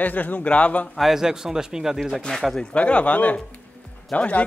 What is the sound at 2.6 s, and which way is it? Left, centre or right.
Speech, left.